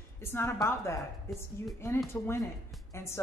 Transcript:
It's not about that. It's you're in it to win it. And so.